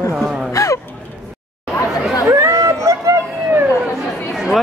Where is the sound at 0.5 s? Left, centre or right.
Left.